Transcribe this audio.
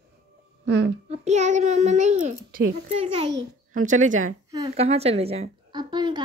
आपी वाले मामा नहीं है। ठीक। चल जाइए। हम चले जाएं? हाँ। कहाँ चले जाएं? अपन।